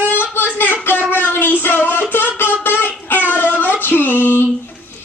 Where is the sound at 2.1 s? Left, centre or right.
Left.